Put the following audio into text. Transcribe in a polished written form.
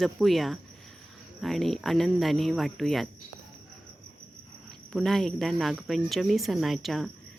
जपूया आणि आनंदाने वाटूयात. पुन्हा एकदा नागपंचमी सणाच्या.